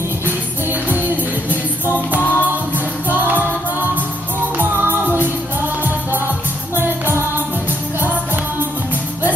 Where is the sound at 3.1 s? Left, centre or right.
Right.